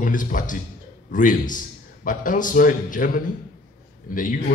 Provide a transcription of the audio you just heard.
Communist Party reigns. But elsewhere in Germany, in the